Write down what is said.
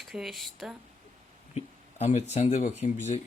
Çıkıyor işte. Ahmet, sen de bakayım bize.